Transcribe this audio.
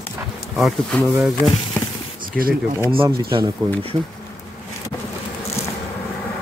Artık buna vereceğim. Gerek yok. Ondan bir tane koymuşum.